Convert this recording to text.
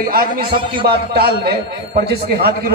आदमी सबकी बात टाल दे, पर जिसके हाथ की।